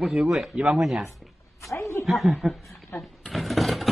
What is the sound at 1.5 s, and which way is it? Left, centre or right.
Speech, left.